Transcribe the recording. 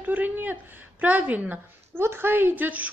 Нет. Правильно. Вот хай идет в.